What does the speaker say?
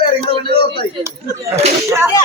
നിങ്ങൾ പെണ്ണുങ്ങൾ പുറത്തായി.